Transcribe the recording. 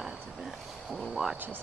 Sides of it. We'll watch as